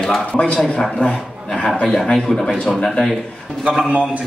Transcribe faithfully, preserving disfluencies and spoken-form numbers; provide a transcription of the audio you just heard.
ลักษณ์ไม่ใช่ครั้งแรกนะฮะก็อยากให้คุณอภัยชนนั้นได้ กำลังมองถึง